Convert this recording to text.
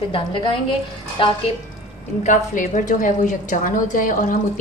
दम लगाएंगे ताकि इनका फ्लेवर जो है वो यकजान हो जाए और हम।